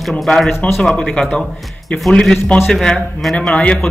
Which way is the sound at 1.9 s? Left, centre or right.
Left.